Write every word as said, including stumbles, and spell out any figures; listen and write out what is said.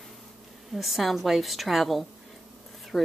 The sound waves travel through.